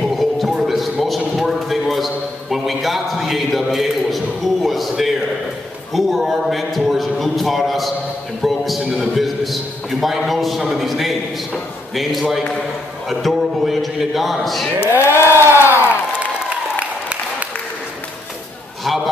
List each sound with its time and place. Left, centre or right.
0.1 s a sound: centre
5.9 s a man's voice: centre
8.4 s a sound: centre
9.1 s a man's voice: centre
15.0 s speech: left
15.3 s crowd: right